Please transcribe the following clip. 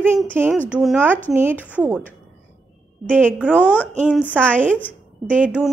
Living things do not need food. They grow in size. They do